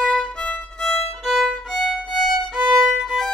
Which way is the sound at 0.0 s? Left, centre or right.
Centre.